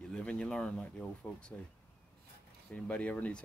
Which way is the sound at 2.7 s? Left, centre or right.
Centre.